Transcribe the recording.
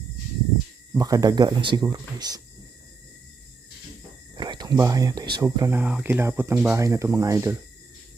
Baka daga lang siguro, guys. Pero itong bahay na to ay sobrang nakakakilabot ng bahay na to, mga idol.